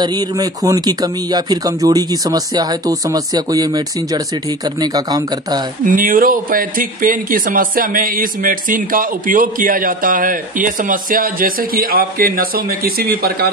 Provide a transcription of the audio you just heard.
शरीर में खून की कमी या फिर कमजोरी की समस्या है तो उस समस्या को ये मेडिसिन जड़ से ठीक करने का काम करता है। न्यूरोपैथिक पेन की समस्या में इस मेडिसिन का उपयोग किया जाता है। ये समस्या जैसे कि आपके नसों में किसी भी प्रकार।